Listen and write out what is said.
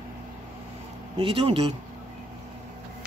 What are you doing, dude?